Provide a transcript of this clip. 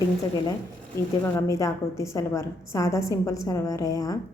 कटिंगचं केलं आहे. इथे बघा, मी दाखवते सलवार. साधा सिंपल सलवार आहे हा.